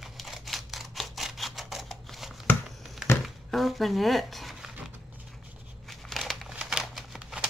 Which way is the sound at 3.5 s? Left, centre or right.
Centre.